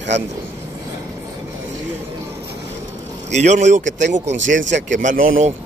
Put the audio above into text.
Alejandro. Y yo no digo que tengo conciencia que mal, no, no.